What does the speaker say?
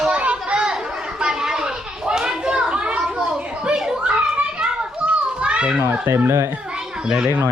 เล็กน้อยเต็มเลย และเล็กน้อย.